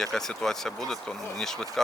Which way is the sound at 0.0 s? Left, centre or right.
Centre.